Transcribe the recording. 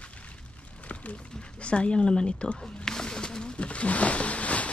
Sayang naman ito.